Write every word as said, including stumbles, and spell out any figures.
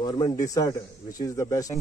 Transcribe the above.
Government decide which is the best.